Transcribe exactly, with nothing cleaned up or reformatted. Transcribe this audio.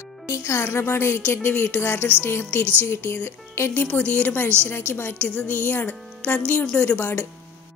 നീ കാരണമാണ് എനിക്ക് എന്റെ വീട്ടുകാരുടെ സ്നേഹം തിരിച്ചു കിട്ടിയത്. എന്നെ പുതിയൊരു മനുഷ്യനാക്കി മാറ്റിയത് നീയാണ്. നന്ദിയുണ്ട് ഒരുപാട്.